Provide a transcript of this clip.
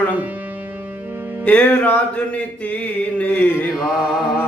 એ રાજનીતિની વાત.